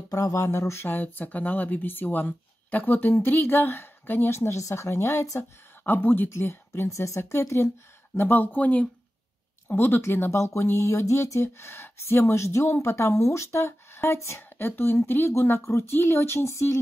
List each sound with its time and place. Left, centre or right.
0.1 s speech: left
0.8 s a woman's voice: left
4.4 s speech: left
5.9 s speech: left
6.3 s speech: left
7.2 s speech: left
8.2 s speech: left
9.7 s a woman's voice: left
10.4 s speech: left
14.6 s a woman's voice: left
15.6 s speech: left